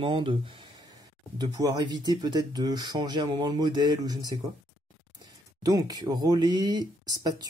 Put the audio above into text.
De pouvoir éviter peut-être de changer un moment le modèle ou je ne sais quoi. Donc, relais, spatule.